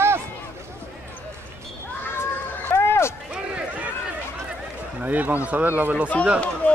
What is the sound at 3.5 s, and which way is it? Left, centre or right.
Run, centre.